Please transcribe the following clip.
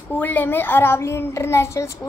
School name is Aravali International School.